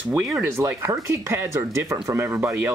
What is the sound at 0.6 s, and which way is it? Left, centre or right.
Speech, right.